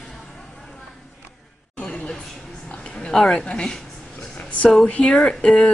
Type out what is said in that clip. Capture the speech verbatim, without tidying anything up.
Really looks really All right. funny. So here is.